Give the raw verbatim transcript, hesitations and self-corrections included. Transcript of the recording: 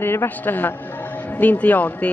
Det är det värsta. Det är inte jag, det